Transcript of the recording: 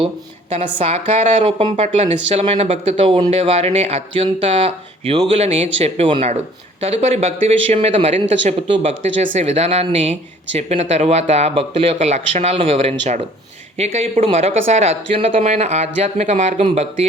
తన సాకార రూపం పట్ల నిశ్చలమైన భక్తితో ఉండేవారిని అత్యంత యోగులని చెప్పి ఉన్నాడు. తదుపరి భక్తి విషయం మీద మరింత చెబుతూ భక్తి చేసే విధానాన్ని చెప్పిన తరువాత భక్తుల యొక్క లక్షణాలను వివరించాడు. ఇక ఇప్పుడు మరొకసారి అత్యున్నతమైన ఆధ్యాత్మిక మార్గం భక్తి.